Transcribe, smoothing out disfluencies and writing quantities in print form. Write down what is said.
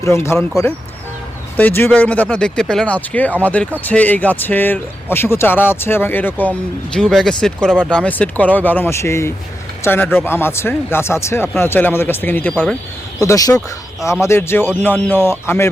রং ধারণ করে। তো এই জিও ব্যাগের মধ্যে আপনারা দেখতে পেলেন আজকে আমাদের কাছে এই গাছের অসংখ্য চারা আছে এবং এরকম জিও ব্যাগে সেট করা বা ড্রামে সেট করা হয় 12 মাসে এই চায়না ড্রপ আম আছে, গাছ আছে, আপনারা চাইলে আমাদের কাছ থেকে নিতে পারবেন। তো দর্শক, আমাদের যে অন্যান্য আমের